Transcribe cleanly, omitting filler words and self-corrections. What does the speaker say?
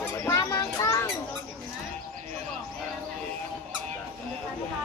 วามองกล้อง